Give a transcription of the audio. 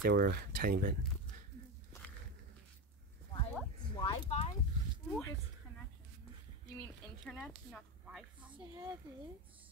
They were a tiny bit. Wi-Fi? What? Just connections. You mean internet, not Wi-Fi? Service.